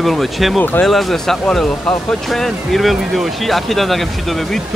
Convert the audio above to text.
ჩემო ყველაზე საყვარელო ხალხო, ჩვენ პირველ ვიდეოში აქედან დაგემშვიდობებით.